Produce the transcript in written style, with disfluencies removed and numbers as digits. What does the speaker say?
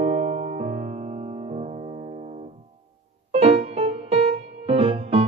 (no speech)